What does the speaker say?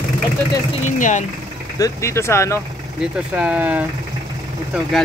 Pagte-testingin yan, dito sa ano? Dito sa ito.